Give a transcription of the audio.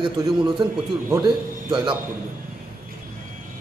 তজমুল হোসেন প্রচুর ভোটে জয়লাভ করবে।